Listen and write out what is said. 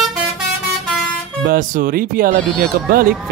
Basuri Piala Dunia kebalik.